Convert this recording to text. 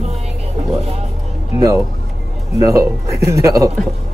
What? No. No. No.